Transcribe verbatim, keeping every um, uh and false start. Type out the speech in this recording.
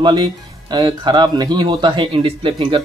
Normally ख़राब नहीं होता है in display finger.